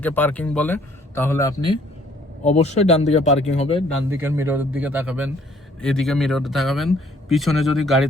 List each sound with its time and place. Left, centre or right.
0.0 s speech: centre
4.1 s speech: centre